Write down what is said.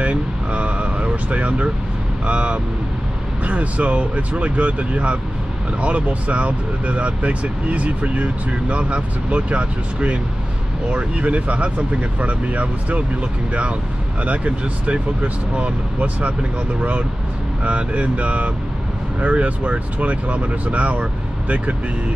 Or stay under. So it's really good that you have an audible sound that makes it easy for you to not have to look at your screen, or even if I had something in front of me, I would still be looking down, and I can just stay focused on what's happening on the road. And in areas where it's 20 kilometers an hour, they could be